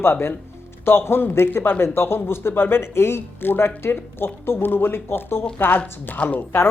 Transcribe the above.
পাবেন, তখন দেখতে পারবেন, তখন বুঝতে পারবেন এই প্রোডাক্টের কত গুণাবলী, কত কাজ ভালো। কারণ